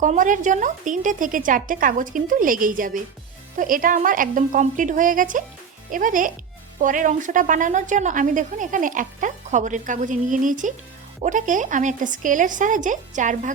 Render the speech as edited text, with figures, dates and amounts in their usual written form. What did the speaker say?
কোমরের জন্য 3টে থেকে 4টে কাগজ কিন্তু লেগেই যাবে। তো এটা আমার একদম কমপ্লিট হয়ে গেছে। এবারে পরের অংশটা বানানোর জন্য আমি দেখুন এখানে একটা খবরের কাগজে নিয়ে নিয়েছি। ওটাকে আমি একটা স্কেলের সাহায্যে 4 ভাগ।